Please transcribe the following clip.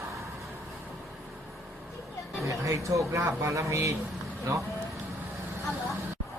เนี่ยให้โชคลาภบารมีเนาะ เอาเหรอ